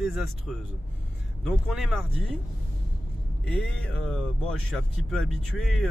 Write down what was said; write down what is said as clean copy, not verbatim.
Désastreuse. Donc on est mardi et bon, je suis un petit peu habitué.